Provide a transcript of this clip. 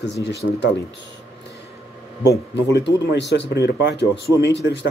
Em gestão de talentos. Bom, não vou ler tudo, mas só essa primeira parte, ó. Sua mente deve estar